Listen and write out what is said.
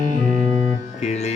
കിളി.